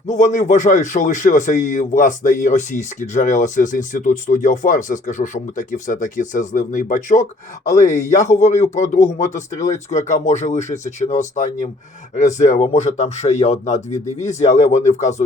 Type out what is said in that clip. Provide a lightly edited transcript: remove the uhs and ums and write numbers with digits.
Ну, вони вважають, що лишилося і, власне, і російські джерела, це з Інститут Study of War, скажу, що ми таки все-таки це зливний бачок. Але і я говорив про другу мотострілецьку, яка може лишитися чи не останнім резервом. Може, там ще є одна-дві дивізії, але вони вказують.